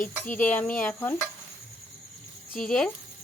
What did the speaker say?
এই চিড়ে আমি এখন চিড়ের।